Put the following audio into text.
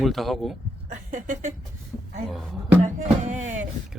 다 하고. 아유, 누구나 해.